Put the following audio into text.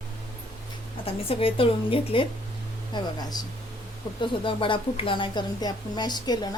आता मी सगळे तळून घेतलेत. हे बघा, असे कुठं सुद्धा बडा फुटला नाही, कारण ते आपण मॅश केलं ना.